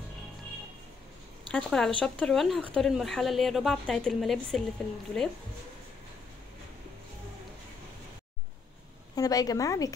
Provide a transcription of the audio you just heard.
هدخل على chapter 1، هختار المرحلة اللي هي الرابعة بتاعه الملابس اللي في الدولاب. هنا بقى يا جماعة.